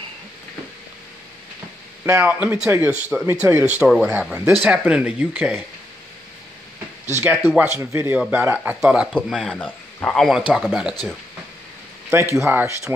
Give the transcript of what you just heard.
Now, let me tell you the story what happened. This happened in the UK. Just got through watching a video about it. I thought I put mine up. I want to talk about it too. Thank you, Hodge.